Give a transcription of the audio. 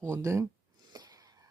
Ходи.